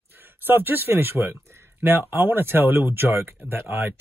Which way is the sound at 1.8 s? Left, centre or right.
Right.